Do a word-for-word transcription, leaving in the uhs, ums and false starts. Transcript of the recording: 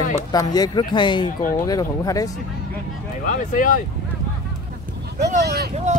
Bật tam giác rất hay của cái cầu thủ Hades. Hay quá Messi ơi.